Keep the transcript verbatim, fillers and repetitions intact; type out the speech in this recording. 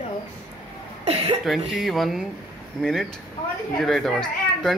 Twenty one minute zero eight hours.